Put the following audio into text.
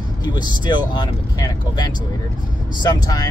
He was still on a mechanical ventilator. Sometime